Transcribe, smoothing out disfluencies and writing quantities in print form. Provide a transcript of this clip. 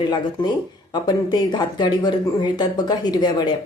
लागत नाही. आपण ते हातगाडीवर मिळतात बघा हिरव्या वड्या.